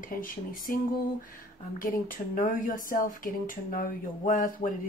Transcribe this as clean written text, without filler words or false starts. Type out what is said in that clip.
Intentionally single, getting to know yourself, getting to know your worth, what it